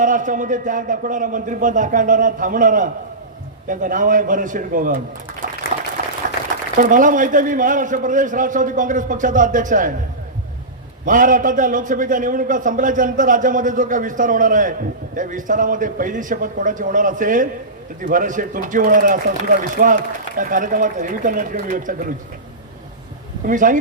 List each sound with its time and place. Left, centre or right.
0.0 s a man's voice: right
6.7 s a man's voice: right
11.0 s a man's voice: right
23.5 s a man's voice: right